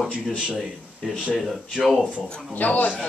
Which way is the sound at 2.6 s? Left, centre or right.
Left.